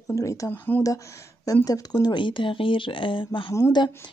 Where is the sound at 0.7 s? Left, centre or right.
Left.